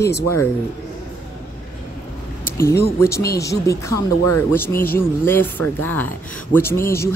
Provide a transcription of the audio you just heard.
His word. Which means you become the word, which means you live for God, which means you